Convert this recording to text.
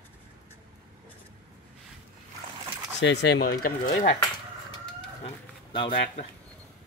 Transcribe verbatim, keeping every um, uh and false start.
xê xê mười trăm rưỡi thôi. Đó, đồ đạc đây.